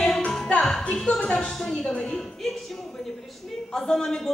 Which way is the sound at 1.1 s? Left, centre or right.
Left.